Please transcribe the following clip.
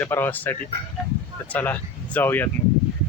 प्रवासासाठी. तर चला जाऊयात मग.